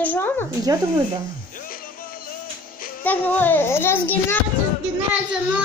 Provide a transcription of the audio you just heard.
Медвежонок? Я думаю, да. Так разгинается, сгинается.